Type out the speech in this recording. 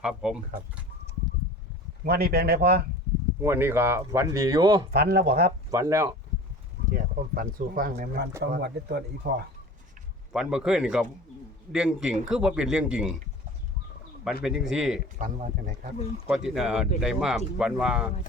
ครับผม ครับ งวดนี้เป็นไงพ่อ งวดนี้ก็ฝันดีอยู่ ฝันแล้วบ่ครับ ฝันแล้ว แก่ความฝันสู่ฟังได้ไหม ฝันต่องวดได้ตัวอีพ่อ ฝันเมื่อคืนนี่ก็เรื่องจริง คือว่าเป็นเรื่องจริง ฝันเป็นจังซี่ ฝันว่าจังไดครับ ก็ที่ได้มาฝันว่า